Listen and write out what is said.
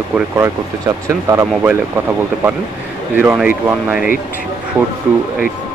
করে ক্রয় করতে চাচ্ছেন তারা মোবাইলে কথা বলতে পারেন 018198428।